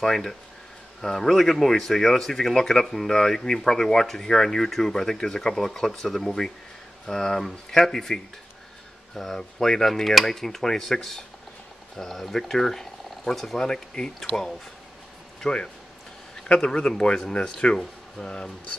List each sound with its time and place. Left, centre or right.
0.0 s speech: centre
13.7 s speech: centre
15.4 s speech: centre